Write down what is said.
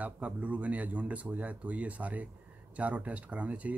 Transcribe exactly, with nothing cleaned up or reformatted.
आपका बिलीरुबिन या जॉन्डिस हो जाए तो ये सारे चारों टेस्ट कराने चाहिए।